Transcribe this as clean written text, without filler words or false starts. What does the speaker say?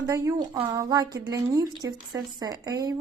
Даю лаки для нігтів, це все Avon.